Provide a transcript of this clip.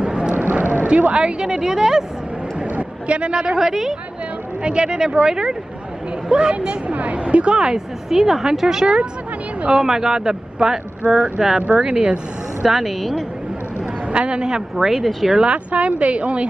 Are you gonna do this? Get another hoodie? I will. And get it embroidered? What? I miss mine. You guys, see the hunter shirts? Oh my God, the burgundy is stunning. And then they have gray this year. Last time they only